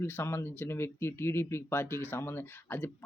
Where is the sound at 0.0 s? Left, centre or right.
Left.